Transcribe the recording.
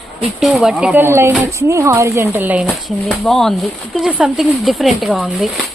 ఇటు vertical line వచ్చింది, horizontal line వచ్చింది. బాగుంది. కొంచెం సంథింగ్ డిఫరెంట్ గా ఉంది.